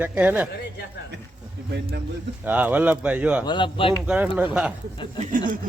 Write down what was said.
કે ને? હા, વલ્લભભાઈ જો. વલ્લભભાઈ. કુંભકર્ણ.